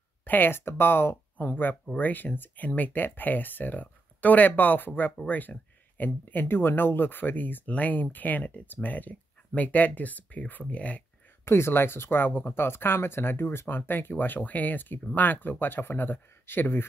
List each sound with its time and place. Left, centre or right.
0.2 s speech: left
11.4 s speech: left